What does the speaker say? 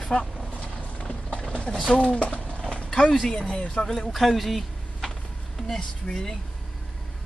Up. And it's all cosy in here. It's like a little cosy nest really.